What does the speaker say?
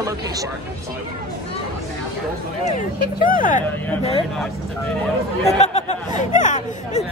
Location. Look at that. Yeah, very nice. It's a video. Yeah.